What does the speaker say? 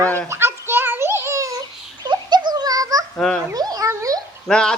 আজকে আমি একটু ঘুমাবো। হ্যাঁ। আমি না।